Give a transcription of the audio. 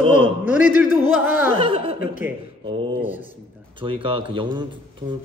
너네들도 와! 이렇게 해주셨습니다. 저희가 그 영웅.